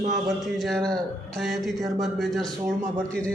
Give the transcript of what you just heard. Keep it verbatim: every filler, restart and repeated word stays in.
ભરતી જ્યારે થઈ હતી, ત્યારબાદ બે હજાર સોળમાં ભરતી થઈ.